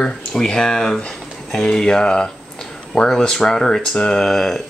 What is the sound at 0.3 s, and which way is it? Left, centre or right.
Speech, centre.